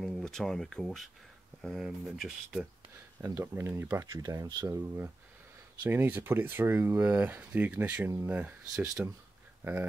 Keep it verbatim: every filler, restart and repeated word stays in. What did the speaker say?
All the time, of course, um, and just uh, end up running your battery down. So, uh, so you need to put it through uh, the ignition uh, system. Uh,